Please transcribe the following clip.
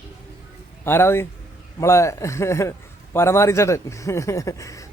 ആരാ നമ്മളെ പരനാരി ചേട്ടൻ.